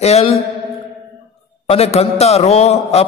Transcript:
L અને ઘનતા row.